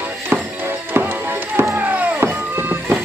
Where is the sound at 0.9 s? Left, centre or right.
Right.